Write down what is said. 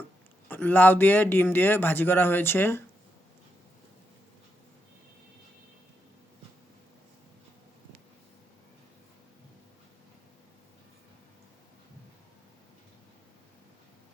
লাউ দিয়ে ডিম দিয়ে ভাজি করা হয়েছে।